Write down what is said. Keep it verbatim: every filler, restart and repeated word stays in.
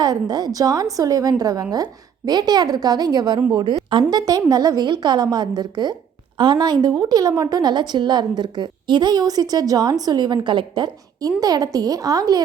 இருந்த ஜான் சுலேவன்றவங்க வேட்டையாடுறதுக்காக இங்கே வரும்போது அந்த டைம் நல்ல வெயில் காலமாக இருந்திருக்கு. ஆனால் இந்த ஊட்டியில் மட்டும் நல்லா சில்லாக இருந்திருக்கு. இதை யோசித்த John Sullivan collector இந்த இடத்தையே ஆங்கிலேயர்.